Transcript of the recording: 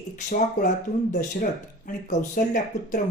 इक्ष्वाकुळातून दशरथ आणि कौसल्यापुत्र.